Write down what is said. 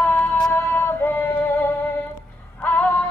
Ave.